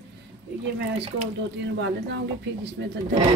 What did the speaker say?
ये मैं इसको 2-3 उबाले दूँगी, फिर इसमें।